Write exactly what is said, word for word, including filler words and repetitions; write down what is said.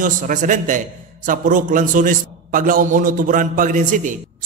Residente sa Purok Lansones, Paglaom Uno, Tuburan, Pagadian City.